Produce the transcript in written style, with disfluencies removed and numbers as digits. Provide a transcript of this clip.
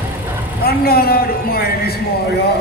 Mana lah duk main ni semua ya.